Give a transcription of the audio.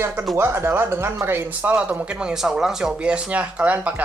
Yang kedua adalah dengan mereinstall atau mungkin menginstal ulang si OBS-nya. Kalian pakai